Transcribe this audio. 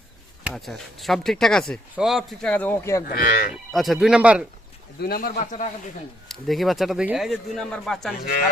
আচ্ছা, সব ঠিকঠাক আছে? সব ঠিকঠাক আছে, ওকে একদম। আচ্ছা, 2 নাম্বার। 2 নাম্বার বাচ্চাটা দেখেন। দেখি বাচ্চাটা দেখি। এই যে 2 নাম্বার বাচ্চা নিছে।